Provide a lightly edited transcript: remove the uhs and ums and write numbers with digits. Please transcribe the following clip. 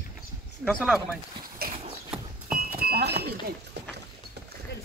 Cancelava, mãe. Tá aqui dentro.